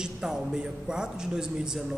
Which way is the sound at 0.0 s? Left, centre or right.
Centre.